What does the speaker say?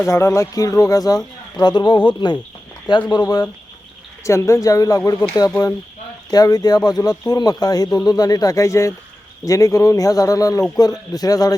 झाडाला कीड रोगाचा प्रादुर्भाव होत नाही. त्याचबरोबर चंदन ज्यावेळी लागवड करतो आहे आपण, त्यावेळी त्या बाजूला तूर मका हे दोन दोन दाणे टाकायचे आहेत, जेणेकरून ह्या झाडाला लवकर दुसऱ्या झाडाची.